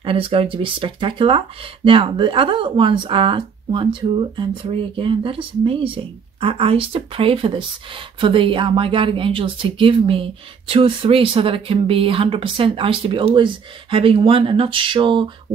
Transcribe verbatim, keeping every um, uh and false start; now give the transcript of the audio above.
And it's going to be spectacular. Now, the other ones are one, two, and three again. That is amazing. I, I used to pray for this, for the uh, my guardian angels to give me two, three, so that it can be a hundred percent. I used to be always having one and not sure.